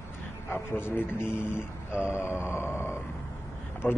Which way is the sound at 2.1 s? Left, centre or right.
Left.